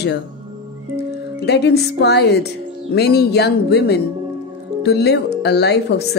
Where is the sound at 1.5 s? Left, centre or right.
Left.